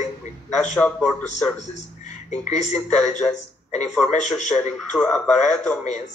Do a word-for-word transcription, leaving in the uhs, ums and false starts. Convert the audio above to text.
With national border services, increased intelligence and information sharing through a variety of means.